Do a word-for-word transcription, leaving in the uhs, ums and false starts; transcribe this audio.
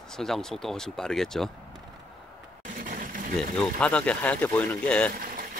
성장 속도가 훨씬 빠르겠죠. 네, 요 바닥에 하얗게 보이는 게.